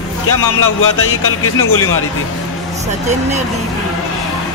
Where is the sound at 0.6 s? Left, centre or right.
Left.